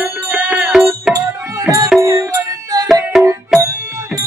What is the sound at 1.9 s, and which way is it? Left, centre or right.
Music, right.